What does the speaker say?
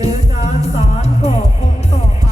จะสารก่อคงต่อไป